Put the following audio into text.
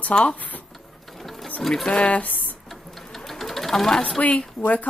Off, some reverse, and as we work